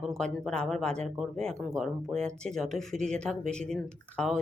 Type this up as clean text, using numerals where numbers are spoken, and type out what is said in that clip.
এখন কদিন পর আবার বাজার করবে, এখন গরম পড়ে যাচ্ছে, যতই ফ্রিজে থাক বেশি দিন খাওয়া।